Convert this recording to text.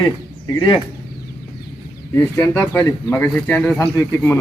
इकडे ये. हे स्टँड दाब खाली. मगाशी स्टँडवर थांबतो एक एक म्हणून.